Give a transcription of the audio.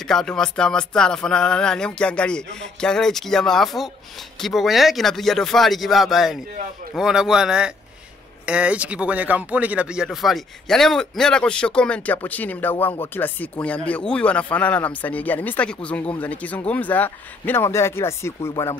Katu master master anafanana na nani? Hebu kiangalie. Kiangalie hichi kijamaa afu kipo kwenye kinapiga tofali kibaba yani. Umeona bwana eh? Hichi kipo kwenye kampuni kinapiga tofali. Yaani hebu mimi nataka ushushe comment hapo chini mdau wangu wa kila siku niambie huyu anafanana na msanii gani. Mimi sitaki kuzungumza. Nikizungumza mimi namwambia kila siku huyu bwana.